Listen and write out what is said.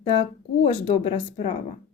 Також добра справа.